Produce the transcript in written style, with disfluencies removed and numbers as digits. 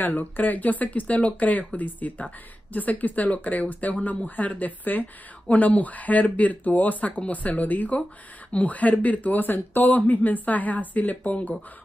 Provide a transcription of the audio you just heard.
Cree. Yo sé que usted lo cree, Judicita. Yo sé que usted lo cree. Usted es una mujer de fe, una mujer virtuosa, como se lo digo. Mujer virtuosa. En todos mis mensajes así le pongo.